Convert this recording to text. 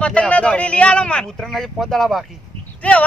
પતંગ ના દોરી લઈ આલો મને. ઉતરાયણના જે 5 દાડા બાકી. તે.